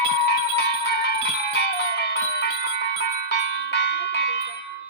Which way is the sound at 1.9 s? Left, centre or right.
Left.